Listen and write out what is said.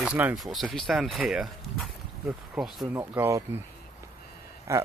Is known for. So if you stand here, look across the Knott Garden at